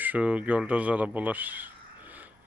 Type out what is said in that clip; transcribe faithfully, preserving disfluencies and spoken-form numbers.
Şu gördüğünüz arabalar.